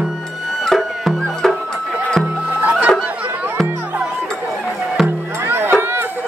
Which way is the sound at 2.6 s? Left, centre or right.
Right.